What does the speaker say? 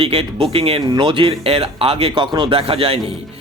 Ticket বুকিংয়ের নজির এর আগে কখনো দেখা যায়নি।